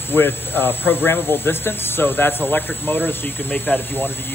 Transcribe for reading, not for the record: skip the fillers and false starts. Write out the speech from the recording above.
with programmable distance. So that's electric motor, so you can make that if you wanted to